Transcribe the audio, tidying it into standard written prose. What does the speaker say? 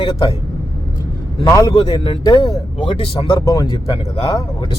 మిగతాయి. నాలుగోది ఏంటంటే, ఒకటి సందర్భం అని చెప్పాను కదా, ఒకటి.